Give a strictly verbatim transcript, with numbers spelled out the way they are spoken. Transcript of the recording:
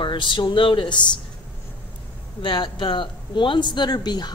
You'll notice that the ones that are behind